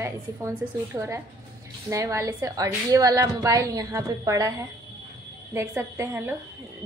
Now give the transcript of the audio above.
इसी फ़ोन से शूट हो रहा है, नए वाले से। और ये वाला मोबाइल यहाँ पे पड़ा है, देख सकते हैं लोग।